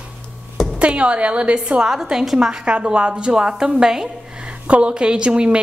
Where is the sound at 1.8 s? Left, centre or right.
Centre.